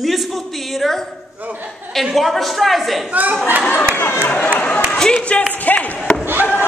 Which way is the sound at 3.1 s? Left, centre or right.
Right.